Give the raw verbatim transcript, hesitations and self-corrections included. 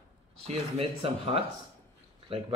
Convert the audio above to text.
She has made some huts like.